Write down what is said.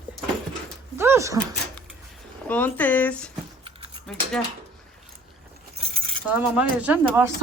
Dur. Bontes. Bekle. Sana mama vereceğim de varsa.